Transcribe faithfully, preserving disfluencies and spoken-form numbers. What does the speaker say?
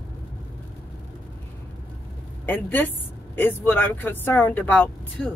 And this is what I'm concerned about too.